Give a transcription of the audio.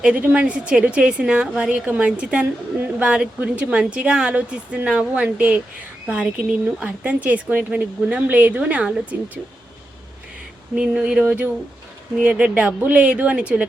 ఎదుటి మనిషి చెడు చేసినా వారి యొక్క వారి గురించి మంచిగా ఆలోచిస్తున్నావు అంటే వారికి నిన్ను అర్థం చేసుకునేటువంటి గుణం లేదు అని ఆలోచించు. నిన్ను ఈరోజు నీ దగ్గర డబ్బు లేదు అని.